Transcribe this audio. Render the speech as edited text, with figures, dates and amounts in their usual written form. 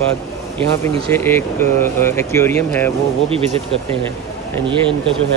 बाद यहाँ पे नीचे एक एक्वेरियम है, वो भी विज़िट करते हैं। एंड ये इनका जो है।